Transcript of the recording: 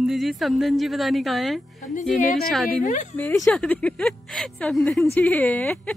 जी समधन जी पता नहीं कहाँ है। ये मेरी शादी में समधन जी है।